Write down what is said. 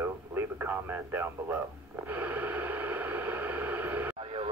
Leave a comment down below.